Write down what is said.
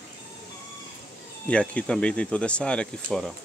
E aqui também tem toda essa área aqui fora, ó.